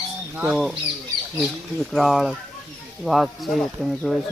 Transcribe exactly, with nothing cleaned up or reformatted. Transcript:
કેવો વિકરાળ વાઘ છે, તમે જોઈ.